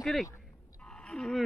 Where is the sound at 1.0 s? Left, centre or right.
Centre.